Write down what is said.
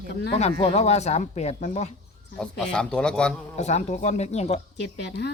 เพราะงั้นพวกเราว่า38มันบ่ เอาสามตัวแล้วก่อน เอาสามตัวก่อนเป็นอิหยังก็ 785